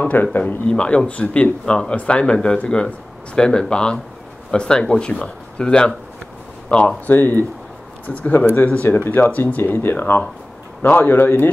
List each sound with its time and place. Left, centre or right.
0.0 s speech: left
0.7 s speech: centre
7.1 s speech: left